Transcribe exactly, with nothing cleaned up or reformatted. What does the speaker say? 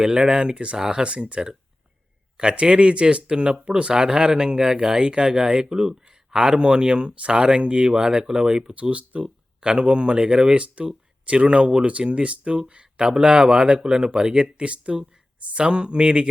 వెళ్ళడానికి సాహసించరు. కచేరీ చేస్తున్నప్పుడు సాధారణంగా గాయికా గాయకులు హార్మోనియం, సారంగి వాదకుల వైపు చూస్తూ, కనుబొమ్మలు ఎగరవేస్తూ, చిరునవ్వులు చిందిస్తూ, తబలా వాదకులను పరిగెత్తిస్తూ సం మీదికి.